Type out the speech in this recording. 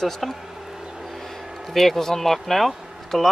System. The vehicle's unlocked now. The